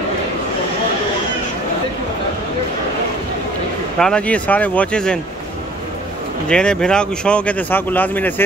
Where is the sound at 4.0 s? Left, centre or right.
Centre.